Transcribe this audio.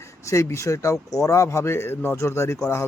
সেই বিষয়টাও কড়াভাবে নজরদারি করা হবে।